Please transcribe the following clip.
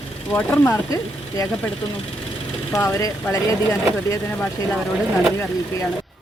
വോട്ടർമാർക്ക് രേഖപ്പെടുത്തുന്നു. അപ്പോൾ അവരെ വളരെയധികം എന്റെ ഹൃദയത്തിന്റെ ഭാഷയിൽ അവരോട് നന്ദി അറിയിക്കുകയാണ്.